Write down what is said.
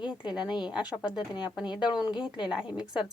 घेतलेलं नाही आहे. अशा पद्धतीने आपण हे दळून घेतलेलं आहे. मिक्सरचं.